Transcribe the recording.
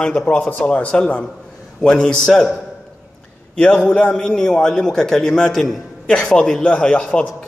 The Prophet ﷺ when he said, Ya ghulam inni u'allimuka kalimatin ihfadillah yahfadk.